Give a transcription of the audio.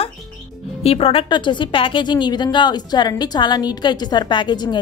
ఈ ప్రోడక్ట్ వచ్చేసి ప్యాకేజింగ్ ఈ విధంగా ఇచ్చారండి. చాలా నీట్గా ఇచ్చేసారు ప్యాకేజింగ్.